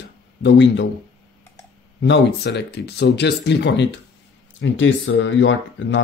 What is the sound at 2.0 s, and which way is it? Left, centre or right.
Speech, left.